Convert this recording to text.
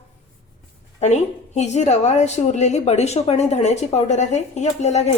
आणि ही जी रवाळ अशी उरलेली बडीशोप आणि धण्याची पावडर आहे ही आपल्याला घ्यायची.